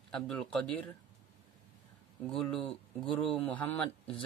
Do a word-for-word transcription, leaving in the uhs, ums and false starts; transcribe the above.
Abdul Qadir, Guru, Guru Muhammad.